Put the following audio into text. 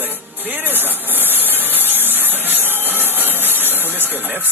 मेरे साथ। पुलिस के लेफ्ट।